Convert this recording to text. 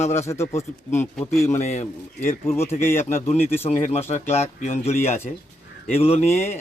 মাদ্রাসায় তো প্রতি মানে এর পূর্ব থেকেই আপনার দুর্নীতির সঙ্গে headmaster, clerk, peon জড়িয়ে আছে। এগুলো নিয়ে।